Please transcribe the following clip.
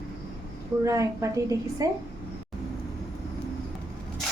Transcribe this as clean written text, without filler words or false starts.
পূৰা এক বাতি দেখিছে।